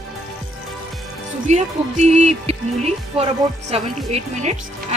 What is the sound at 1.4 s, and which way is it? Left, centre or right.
Speech, right.